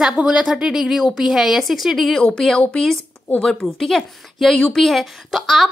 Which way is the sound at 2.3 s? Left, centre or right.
Centre.